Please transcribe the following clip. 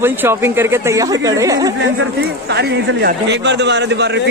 Full shopping करके तैयार खड़े हैं। इन्फ्लुएंसर थी सारी यहीं से ले जाते हैं। एक बार दोबारा।